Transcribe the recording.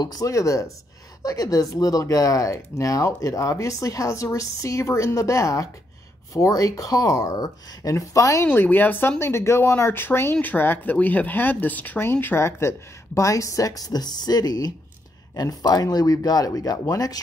Look at this. Look at this little guy. Now, it obviously has a receiver in the back for a car. And finally, we have something to go on our train track that we have had, this train track that bisects the city. And finally, we've got it. We got one extra.